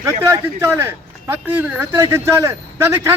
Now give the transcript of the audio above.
వ్యతిరేకించాలి, ప్రతి వ్యతిరేకించాలి. దాన్ని.